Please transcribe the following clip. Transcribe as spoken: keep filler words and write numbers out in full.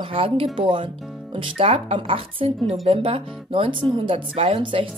Hagen geboren und starb am achtzehnten November neunzehnhundertzweiundsechzig.